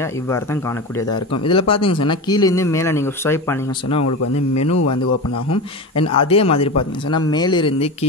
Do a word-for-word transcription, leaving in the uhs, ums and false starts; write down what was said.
இவ்வாறு தான் காணக்கூடியதாக இருக்கும். இதில் பார்த்தீங்கன்னு சொன்னால் கீழேருந்து மேலே நீங்கள் ஸ்வைப் பண்ணீங்கன்னு சொன்னால் உங்களுக்கு வந்து மெனு வந்து ஓப்பன் ஆகும். அண்ட் அதே மாதிரி பார்த்தீங்கன்னு சொன்னால் மேலிருந்து கீழே.